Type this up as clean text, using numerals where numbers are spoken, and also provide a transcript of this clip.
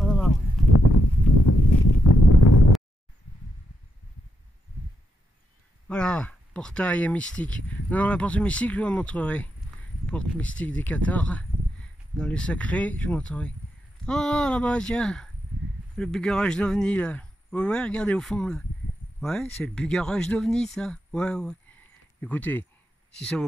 Voilà, portail mystique. Non, la porte mystique, je vous la montrerai. Porte mystique des Cathares. Dans les sacrés, je vous montrerai. Oh, là-bas, tiens. Le bugarage d'OVNI, là. Ouais, regardez au fond, là. Ouais, c'est le bugarage d'OVNI, ça. Ouais. Écoutez, si ça vous